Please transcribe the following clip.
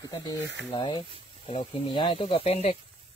Kita dihelai, kalau kimia itu agak pendek.